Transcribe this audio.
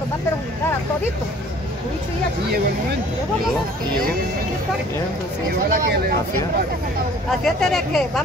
Va a perjudicar a todito. Y llegó el momento. Llegó. Aquí está. Así es de que vamos.